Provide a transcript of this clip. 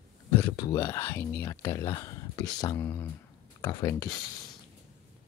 Berbuah. Ini adalah pisang Cavendish.